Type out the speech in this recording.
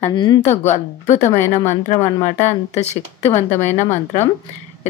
అంత అద్భుతమైన మంత్రం అన్నమాట, అంత శక్తివంతమైన మంత్రం.